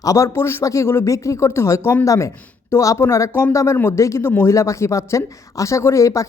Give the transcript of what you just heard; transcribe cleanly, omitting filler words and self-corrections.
আবার পুরুষ পাখিগুলো বিক্রি করতে হয় কম দামে। তো আপনারা কম দামের মধ্যেই কিন্তু মহিলা পাখি পাচ্ছেন। আশা করি এই পাখি।